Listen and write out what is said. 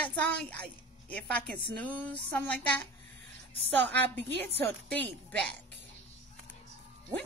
Song? If I Can Snooze, something like that. So I began to think back. When